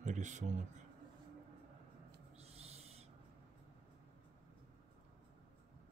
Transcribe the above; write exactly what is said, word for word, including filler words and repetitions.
Рисунок.